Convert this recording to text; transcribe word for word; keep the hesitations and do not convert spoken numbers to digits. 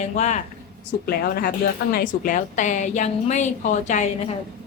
ดงว่าสุกแล้วนะคะเนื้อข้างในสุกแล้วแต่ยังไม่พอใจนะคะ